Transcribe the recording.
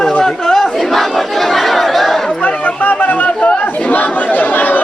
ఎవరికమ్మా మన ఓటు?